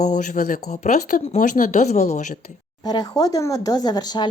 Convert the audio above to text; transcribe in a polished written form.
Ж великого, просто можна дозволожити. Переходимо до завершального.